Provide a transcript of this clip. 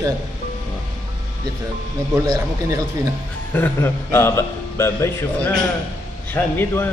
ديك بابا الله يرحمه كان يغلط فينا. بابا يشوفنا حميد.